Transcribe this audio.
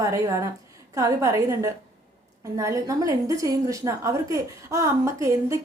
പറയുവാണ്. കാവ്യ പറയുന്നുണ്ട്, എന്നാലും നമ്മൾ എന്ത് ചെയ്യും കൃഷ്ണ, അവർക്ക് ആ അമ്മക്ക് എന്തൊക്കെ